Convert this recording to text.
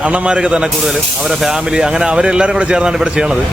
അണ്ണന്മാരൊക്കെ തന്നെ കൂടുതലും അവരെ ഫാമിലി, അങ്ങനെ അവരെല്ലാവരും കൂടെ ചേർന്നാണ് ഇവിടെ ചെയ്യണത്.